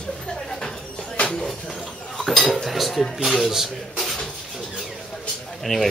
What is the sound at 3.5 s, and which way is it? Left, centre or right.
Rub, centre.